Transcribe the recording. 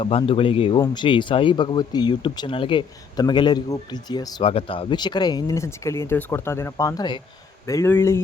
ಬಂಧುಗಳಿಗೆ ಓಂ ಶ್ರೀ ಸಾಯಿ ಭಗವತಿ ಯೂಟ್ಯೂಬ್ ಚಾನಲ್ಗೆ ತಮಗೆಲ್ಲರಿಗೂ ಪ್ರೀತಿಯ ಸ್ವಾಗತ. ವೀಕ್ಷಕರೇ, ಇಂದಿನ ಸಂಚಿಕೆಯಲ್ಲಿ ಏನು ತಿಳಿಸ್ಕೊಡ್ತಾ ಇದ್ದೇನಪ್ಪ ಅಂದರೆ, ಬೆಳ್ಳುಳ್ಳಿ.